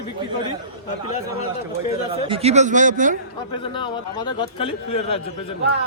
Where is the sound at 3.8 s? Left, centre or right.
Centre.